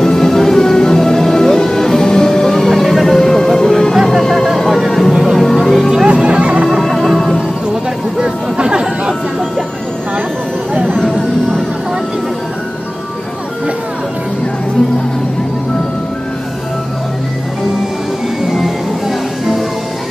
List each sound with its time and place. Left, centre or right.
0.0 s music: centre
3.2 s music: centre
3.9 s music: centre
4.2 s vehicle: centre
4.6 s music: centre
6.0 s music: right
6.8 s music: centre
7.2 s music: centre
8.2 s a sound: right
10.9 s vehicle: centre
18.5 s music: centre